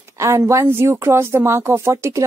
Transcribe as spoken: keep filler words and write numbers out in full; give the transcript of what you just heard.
And once you cross the mark of forty kilometers,